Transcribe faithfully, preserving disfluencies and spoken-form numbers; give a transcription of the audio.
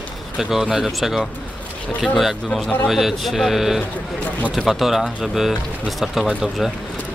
Tego najlepszego, takiego jakby można powiedzieć, motywatora, żeby wystartować dobrze.